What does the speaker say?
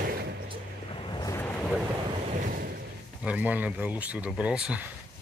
Нормально до Алушты добрался.